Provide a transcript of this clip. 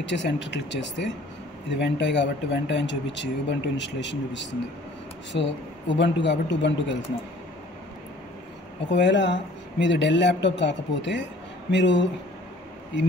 చేసి enter click చేస్తే ఇది వెంటాయ్ కాబట్టి వెంటాయ్ అని చూపించి ఉబంటు ఇన్స్టలేషన్ చూపిస్తుంది. సో ఉబంటు కాబట్టి ఉబంటుకి వెళ్తున్నాం. ఒకవేళ మీది డెల్ ల్యాప్టాప్ కాకపోతే మీరు ఈ